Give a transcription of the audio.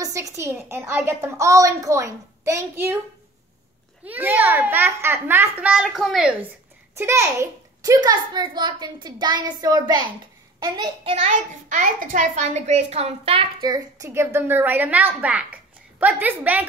16, and I get them all in coin. Thank you. Here we are back at Mathematical News. Today, two customers walked into Dinosaur Bank, and I have to try to find the greatest common factor to give them the right amount back. But this bank